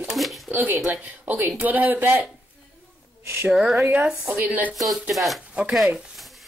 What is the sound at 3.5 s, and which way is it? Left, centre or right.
Speech, centre.